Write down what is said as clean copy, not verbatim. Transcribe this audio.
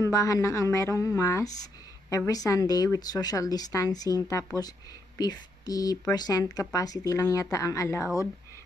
Simbahan lang ang merong mass every Sunday with social distancing, tapos 50% capacity lang yata ang allowed.